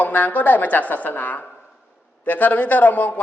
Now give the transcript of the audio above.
ของนางก็ได้มาจากศาสนา แต่ถ้าตรงนี้ถ้าเรามอง